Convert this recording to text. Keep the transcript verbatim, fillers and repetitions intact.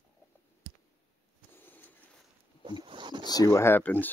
Let's see what happens.